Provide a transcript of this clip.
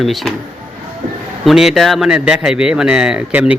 Machine. উনি এটা মানে দেখাইবে মানে কেমনি।